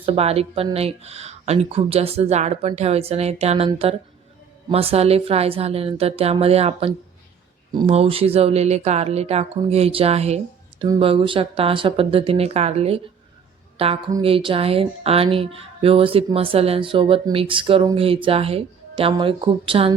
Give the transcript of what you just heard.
बारीक पण नाही आणि खूप जास्त जाड पण ठेवायचं नाही. त्यानंतर मसाले फ्राय झाल्यानंतर त्यामध्ये आपण मऊ शिजवलेले कारले टाकून घ्यायचे आहे. तुम्ही बघू शकता, अशा पद्धतीने कारले टाकून घ्यायचे आहे आणि व्यवस्थित मसाल्यांसोबत मिक्स करून घ्यायचं आहे. त्यामुळे खूप छान.